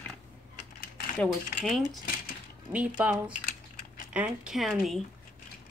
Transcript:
There was paint, meatballs, and candy.